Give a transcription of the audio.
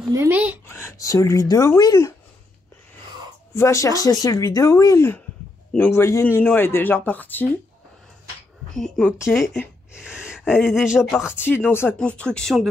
Mémé. Celui de Will. Va chercher celui de Will. Donc, vous voyez, Ninon est déjà partie. Ok. Elle est déjà partie dans sa construction de